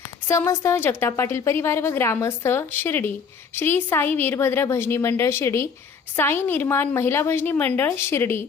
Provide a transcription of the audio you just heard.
समस्त जगताप पाटील परिवार व ग्रामस्थ शिर्डी, श्री साई वीरभद्र भजनी मंडळ शिर्डी, साई निर्माण महिला भजनी मंडळ शिर्डी.